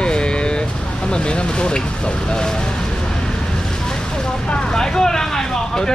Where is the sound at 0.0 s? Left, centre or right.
Left.